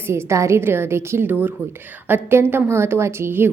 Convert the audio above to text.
तसेच दारिद्र्य देखील दूर होईल. अत्यंत महत्त्वाची ही.